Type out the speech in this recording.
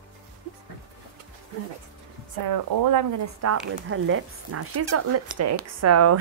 All right. So all I'm going to start with her lips. Now she's got lipstick, so